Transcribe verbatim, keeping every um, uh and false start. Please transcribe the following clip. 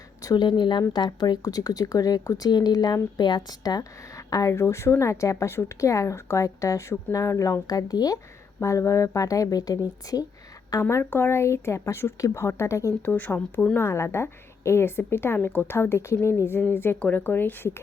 ছুলে নিলাম, তারপরে কুচি কুচি করে কুচিয়ে নিলাম পেঁয়াজটা আর রসুন আর চ্যাপা শুটকি আর কয়েকটা শুকনা লঙ্কা দিয়ে ভালোভাবে পাটায় বেটে নিচ্ছি। আমার করা এই চ্যাপা শুটকি ভর্তাটা কিন্তু সম্পূর্ণ আলাদা। এই রেসিপিটা আমি কোথাও দেখিনি, নিজে নিজে করে করেই শিখে।